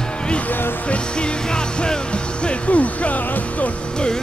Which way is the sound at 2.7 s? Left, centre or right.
Left.